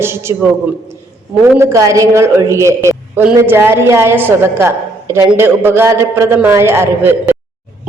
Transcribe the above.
നശിച്ചുപോകും. മൂന്ന് കാര്യങ്ങൾ ഒഴികെ. ഒന്ന്, ജാരിയായ സ്വദഖ. രണ്ട്, ഉപകാരപ്രദമായ അറിവ്.